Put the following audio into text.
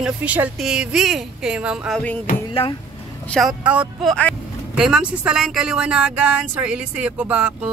Official TV, kay Ma'am Awing Bila. Shout out po ay kay Ma'am Sistaline Kaliwanagan, Sir Eliseo Cobaco.